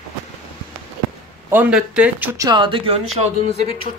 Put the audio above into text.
14'te Çuça adı görmüş olduğunuz gibi.